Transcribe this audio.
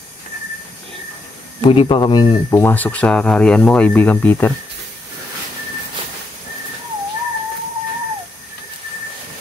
Pwede pa kaming pumasok sa kaharian mo, kaibigan Peter?